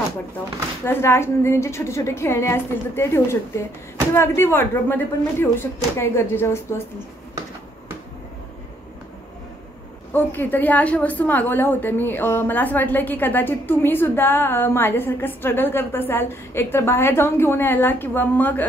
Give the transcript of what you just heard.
वापरतो. प्लस राजनंदिनीचे छोटे छोटे खेळणे असतील तर ते ठेवू शकते, किंवा अगदी वॉर्डरोबमध्ये पण मी ठेवू शकते काही गरजेच्या वस्तू असतील. ओके, तर ह्या अशा वस्तू मागवल्या होत्या मी. मला असं वाटलं की कदाचित तुम्ही सुद्धा माझ्यासारखं स्ट्रगल करत असाल, एकतर बाहेर जाऊन घेऊन यायला किंवा मग.